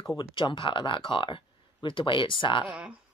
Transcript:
Would jump out of that car with the way it sat.